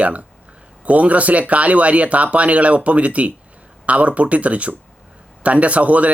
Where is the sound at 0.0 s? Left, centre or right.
Right.